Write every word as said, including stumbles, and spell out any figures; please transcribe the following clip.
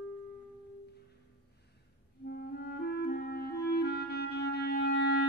(no speech)